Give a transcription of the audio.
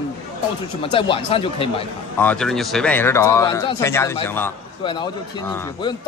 到处去买，在网上就可以买卡。啊，就是你随便也是找添加就行了。对，然后就贴进去，不用。